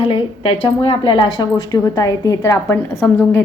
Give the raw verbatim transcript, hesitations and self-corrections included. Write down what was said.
झालं आहे, त्याच्यामुळे आपल्याला अशा गोष्टी होत आहेत, हे तर आपण समजून घेत.